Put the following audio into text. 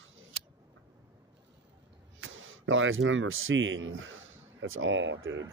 No, I just remember seeing. That's all, dude.